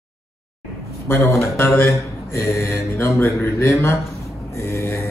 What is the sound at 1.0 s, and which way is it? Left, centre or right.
A man's voice, left.